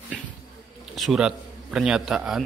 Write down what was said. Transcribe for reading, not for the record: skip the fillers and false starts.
Surat pernyataan.